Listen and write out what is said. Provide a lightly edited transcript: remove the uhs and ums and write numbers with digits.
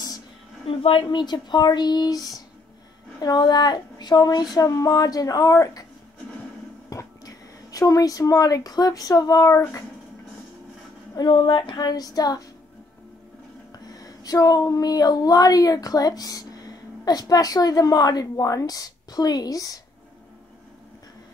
Invite me to parties and all that. Show me some mods in Ark. Show me some modded clips of Ark and all that kind of stuff. Show me a lot of your clips, especially the modded ones, please.